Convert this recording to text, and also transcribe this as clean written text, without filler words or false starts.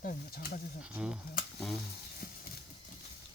일단 이거 잠가줘서.